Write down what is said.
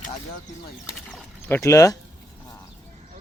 कटलं.